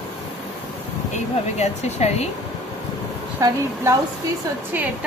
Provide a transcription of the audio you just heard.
এইভাবে গেছে শাড়ি। শাড়ির ব্লাউজ পিস হচ্ছে এটা।